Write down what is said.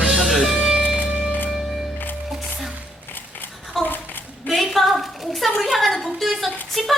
찾아야지. 옥상. 매일 밤 옥상으로 향하는 복도에서 집.